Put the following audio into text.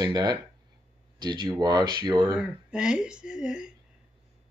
That. Did you wash your face today?